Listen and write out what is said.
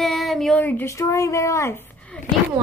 Them, you're destroying their life. Do you